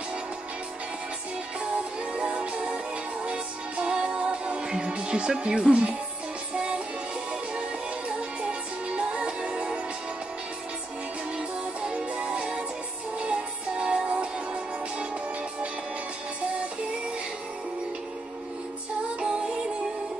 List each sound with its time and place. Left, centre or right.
2.1 s music: centre
8.4 s music: right
11.8 s music: right
19.1 s music: centre